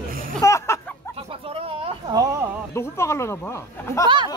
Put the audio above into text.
팍팍 썰어. 너 호빠 갈라나 봐. 오빠!